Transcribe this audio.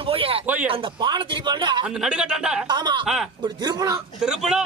போய் அந்த பானை திருப்பாண்ட அந்த நடுக்கட்டாண்ட. ஆமா, இப்படி திருப்பணும். திருப்பணும்.